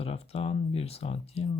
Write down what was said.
Taraftan 1 santim.